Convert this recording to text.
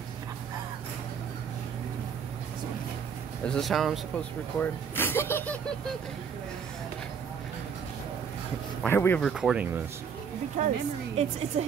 Is this how I'm supposed to record? Why are we recording this? Because it's a